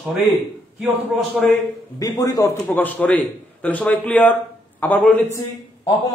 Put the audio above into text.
করে। কি অর্থ প্রকাশ করে? বিপরীত অর্থ প্রকাশ করে। তাহলে সবাই ক্লিয়ার? আবার বলে নিচ্ছি, অপমান।